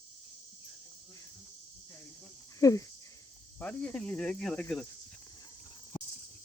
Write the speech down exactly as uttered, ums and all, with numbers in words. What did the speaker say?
படியே இல்லை, கிடக்குது.